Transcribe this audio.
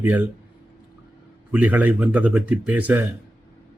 புலிகளை வென்றது பற்றி பேச.